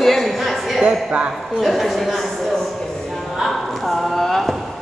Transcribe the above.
Nice, yeah. They're back. Looks actually nice still.